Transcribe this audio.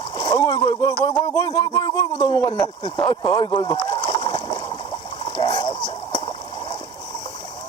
아이고, 아이고, 아이고, 아이고, 아이고, 아이고, 아이고, 아이고, 아이고, 넘어간다. 아이고, 아이고, 아이고. 자, 자.